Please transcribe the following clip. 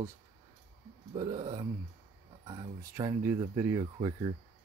But I was trying to do the video quicker.